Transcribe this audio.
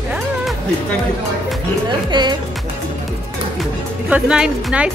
Yeah. Thank you. Okay. It was nice.